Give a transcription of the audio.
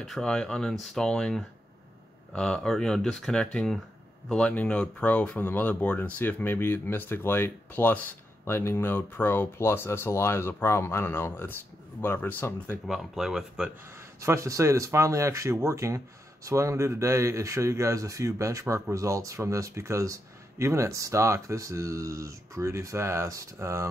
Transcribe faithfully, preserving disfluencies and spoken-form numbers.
Try uninstalling uh, or you know disconnecting the Lightning Node Pro from the motherboard and see if maybe MysticLight plus Lightning Node Pro plus S L I is a problem. I don't know. It's whatever. It's something to think about and play with. But suffice to say, it is finally actually working. So what I'm gonna do today is show you guys a few benchmark results from this, because even at stock, this is pretty fast. Um,